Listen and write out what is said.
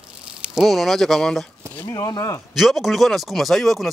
Kama unaonaje, kamanda? Mimi naona. Juu hapo kulikuwa na sukuma, sasa hii wewe kuna.